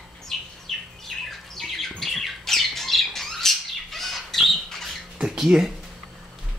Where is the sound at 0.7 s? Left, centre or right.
Centre.